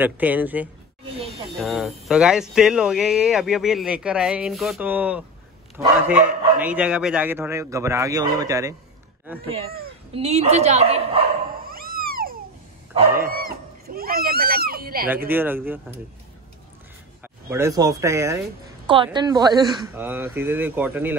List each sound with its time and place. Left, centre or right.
0.0 s a man's voice: centre
10.1 s dog: right
13.2 s a sound: right
15.2 s a man's voice: centre
17.2 s a man's voice: centre